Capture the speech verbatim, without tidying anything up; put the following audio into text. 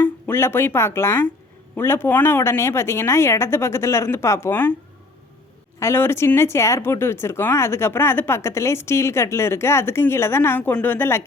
உள்ளே போய் பார்க்கலாம். உள்ளே போன உடனே பார்த்தீங்கன்னா இடது பக்கத்துல இருந்து பார்ப்போம். அதில் ஒரு சின்ன சேர் போட்டு வச்சுருக்கோம். அதுக்கப்புறம் அது பக்கத்துலேயே ஸ்டீல் கட்டில் இருக்குது. அதுக்கும் கீழே தான் நாங்கள் கொண்டு வந்த லக்கேஜ்.